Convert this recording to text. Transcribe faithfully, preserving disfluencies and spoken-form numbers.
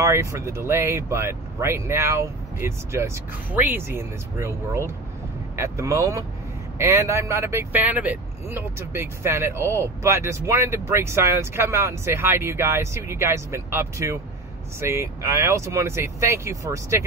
Sorry for the delay, but right now it's just crazy in this real world at the moment, and I'm not a big fan of it. Not a big fan at all, but just wanted to break silence, come out and say hi to you guys, see what you guys have been up to. Say, I also want to say thank you for sticking